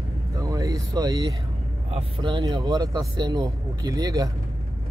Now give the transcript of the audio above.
Então é isso aí. Afrânio agora está sendo o que liga.